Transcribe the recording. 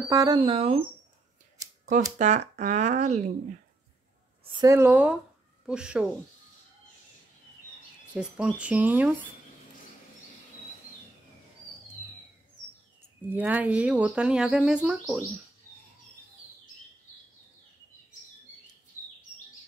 Para não cortar a linha. Selou, puxou. Seis pontinhos. E aí, o outro alinhavo é a mesma coisa.